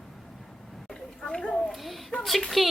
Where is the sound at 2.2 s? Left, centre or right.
Centre.